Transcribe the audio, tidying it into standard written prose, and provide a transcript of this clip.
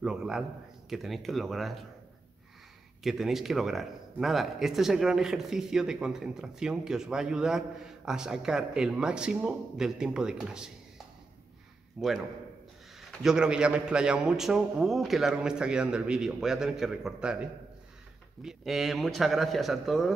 Lograr, que tenéis que lograr. Que tenéis que lograr. Nada, este es el gran ejercicio de concentración que os va a ayudar a sacar el máximo del tiempo de clase. Bueno, yo creo que ya me he explayado mucho. Qué largo me está quedando el vídeo. Voy a tener que recortar, ¿eh? Bien, muchas gracias a todos.